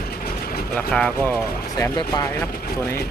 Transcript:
ราคาก็แสนปลายๆครับตัวนี้